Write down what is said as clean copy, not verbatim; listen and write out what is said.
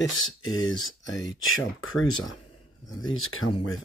This is a Chubb Cruiser. And these come with